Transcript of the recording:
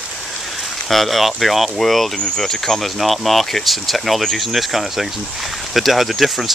The art world, in inverted commas, and art markets and technologies and this kind of things, and the difference.